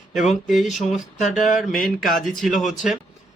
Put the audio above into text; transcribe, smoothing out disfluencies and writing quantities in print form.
এবং এই সংস্থাটার মেইন কাজই ছিল হচ্ছে